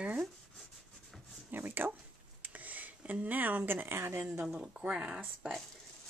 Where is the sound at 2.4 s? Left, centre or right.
Right.